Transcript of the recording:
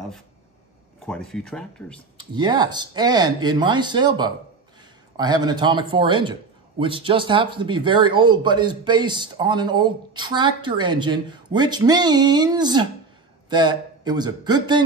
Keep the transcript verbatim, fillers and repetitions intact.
Quite a few tractors. Yes, and in my sailboat, I have an Atomic four engine, which just happens to be very old, but is based on an old tractor engine, which means that it was a good thing.